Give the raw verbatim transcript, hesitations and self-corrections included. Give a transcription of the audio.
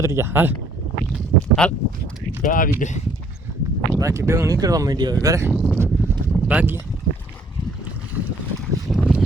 ઉતરી જા, હાલ હાલ. તો આવી ગઈ. બાકી બે નીકળવા માંડી હવે ઘરે ભાગીએ.